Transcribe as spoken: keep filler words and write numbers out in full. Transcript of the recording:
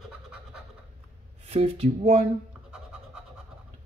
fifty-one.